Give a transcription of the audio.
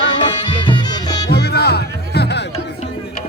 কবিতা।